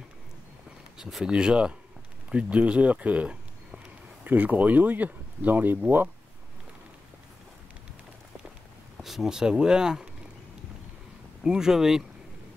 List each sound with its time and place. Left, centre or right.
1.0 s speech: centre
2.3 s a sound: centre
4.3 s speech: right
9.0 s speech: centre
11.4 s speech: centre